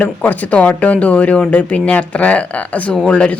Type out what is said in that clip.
കുറച്ച് തോട്ടവും ദൂരവും ഉണ്ട്. പിന്നെ അത്ര സുഖമുള്ളൊരു.